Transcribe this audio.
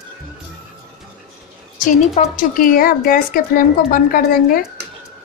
चीनी पक चुकी है, अब गैस के फ्लेम को बंद कर देंगे।